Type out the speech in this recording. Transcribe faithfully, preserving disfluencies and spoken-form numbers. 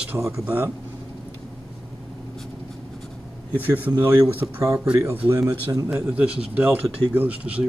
Talk about. If you're familiar with the property of limits, and this is delta t goes to zero.